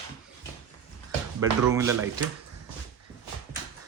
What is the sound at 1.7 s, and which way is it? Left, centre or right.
Speech, centre.